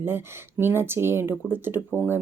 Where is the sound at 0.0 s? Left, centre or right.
Right.